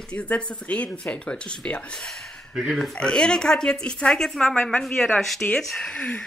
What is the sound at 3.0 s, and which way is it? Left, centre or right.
Speech, centre.